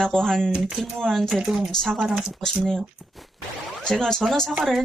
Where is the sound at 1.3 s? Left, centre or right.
Centre.